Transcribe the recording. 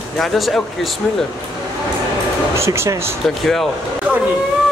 Ja, dat is elke keer smullen. Succes. Dankjewel. Kan niet.